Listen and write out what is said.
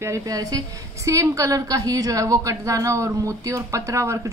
प्यारे प्यारे से सेम कलर का ही जो है वो कटदाना और मोती और पतरा वर्क।